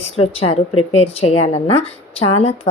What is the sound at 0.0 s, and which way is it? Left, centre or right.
A woman's voice, left.